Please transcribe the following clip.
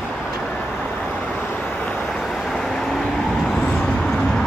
(no speech)